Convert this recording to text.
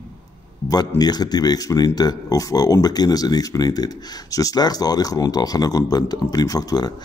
wat negatiewe eksponente of onbekendes in die eksponent het. So slegs daardie grondtal gaan ek ontbind in priemfaktore.